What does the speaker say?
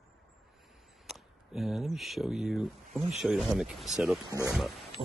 Let me show you. I'm going to show you the hammock setup and where I'm at.